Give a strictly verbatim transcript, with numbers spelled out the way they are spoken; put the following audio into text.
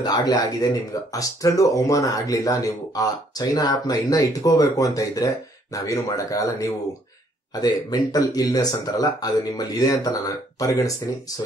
ಆಗ್ಲೇ ಆಗಿದೆ. ನಿಮ್ಗೆ ಅಷ್ಟರಲ್ಲೂ ಅವಮಾನ ಆಗ್ಲಿಲ್ಲ, ನೀವು ಆ ಚೈನಾ ಆಪ್ ನ ಇನ್ನ ಇಟ್ಕೋಬೇಕು ಅಂತ ಇದ್ರೆ ನಾವೇನು ಮಾಡಕ್ಕಾಗಲ್ಲ. ನೀವು ಅದೇ ಮೆಂಟಲ್ ಇಲ್ನೆಸ್ ಅಂತಾರಲ್ಲ, ಅದು ನಿಮ್ಮಲ್ಲಿ ಇದೆ ಅಂತ ನಾನು ಪರಿಗಣಿಸ್ತೀನಿ. ಸೊ.